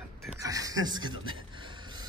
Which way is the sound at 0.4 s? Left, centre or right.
Centre.